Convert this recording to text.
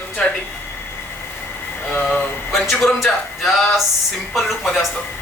तुमच्यासाठी कांचीपुरमच्या ज्या सिम्पल लुकमध्ये असतात.